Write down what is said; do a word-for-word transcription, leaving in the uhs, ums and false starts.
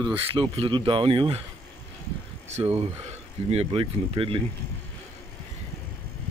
Bit of a slope, a little downhill, so give me a break from the pedaling.